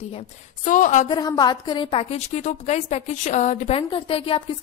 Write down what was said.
है। सो अगर हम बात करें पैकेज की तो guys package depend करता है कि आप किस